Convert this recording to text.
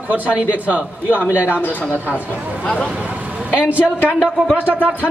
खोर्सानी देख्छ, यो हामीलाई राम्रोसँग थाहा छ। एनसेल काण्डको भ्रष्टाचार।